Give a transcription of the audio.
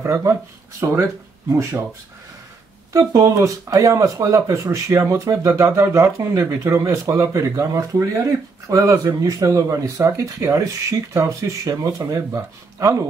დიაფრაგმა სწორედ მუშაობს. და ბოლოს, აი ამას ყველაფერს რო შეამოწმებ და დარწმუნდებით, რომ ეს ყველაფერი გამართული არის, ყველაზე მნიშვნელოვანი საკითხი არის შიგ თავსის შემოწმება. ანუ.